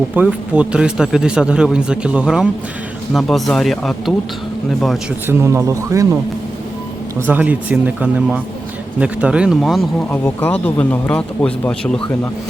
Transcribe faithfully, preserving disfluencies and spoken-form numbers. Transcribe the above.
Купив по триста п'ятдесят гривень за кілограм на базарі, а тут не бачу ціну на лохину. Взагалі цінника нема. Нектарин, манго, авокадо, виноград. Ось бачу лохина.